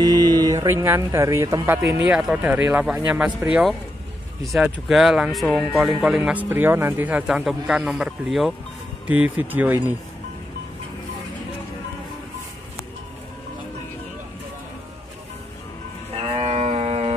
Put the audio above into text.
Ringan dari tempat ini atau dari lapaknya Mas Priyo, bisa juga langsung calling-calling Mas Priyo, nanti saya cantumkan nomor beliau di video ini.